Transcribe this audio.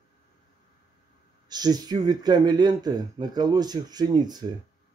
С 6 витками ленты на колосьях пшеницы.